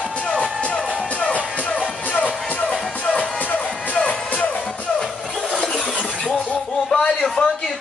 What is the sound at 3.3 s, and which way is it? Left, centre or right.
Music, left.